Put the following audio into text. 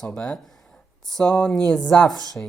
Osobę, co nie zawsze.